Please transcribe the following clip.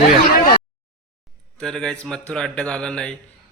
तर गाईज, मथुर अड्ड्यात आला नाही.